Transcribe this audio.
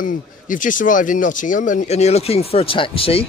You've just arrived in Nottingham and you're looking for a taxi.